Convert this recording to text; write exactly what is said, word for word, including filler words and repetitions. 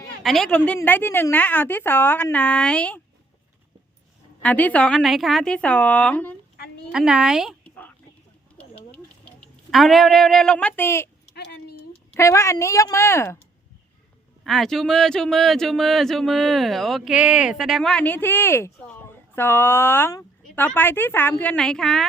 อันนี้กลุ่มที่ได้ที่หนึ่งนะเอาที่สองอันไหน อ่ะที่สองอันไหนคะที่สอง อันนี้ อันไหน เอาเร็วเร็วเร็วลงมติ อันนี้ ใครว่าอันนี้ยกมือ อ่าชูมือชูมือชูมือชูมือ โอเค แสดงว่าอันนี้ที่สองต่อไปที่สามคืออันไหนคะ